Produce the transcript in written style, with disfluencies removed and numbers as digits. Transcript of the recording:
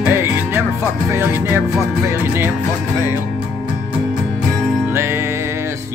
Hey, you never fucking fail, you never fucking fail, you never fucking fail. Unless